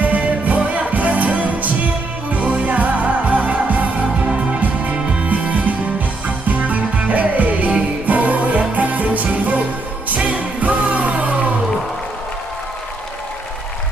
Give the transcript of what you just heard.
보약 같은 친구야. 헤이, 보약 같은 친구, 친구.